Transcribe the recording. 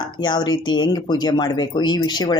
ಯಾವ ರೀತಿ ಹೆಂಗೆ ಪೂಜೆ ಮಾಡಬೇಕು, ಈ ವಿಷಯಗಳು.